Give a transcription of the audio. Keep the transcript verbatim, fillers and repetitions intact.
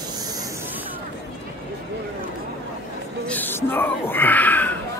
Snow.